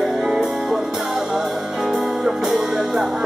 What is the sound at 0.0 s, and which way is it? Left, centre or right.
Music, centre.